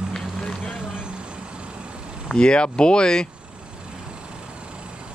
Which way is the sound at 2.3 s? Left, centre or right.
Centre.